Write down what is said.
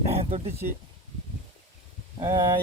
தொட்டுச்சு.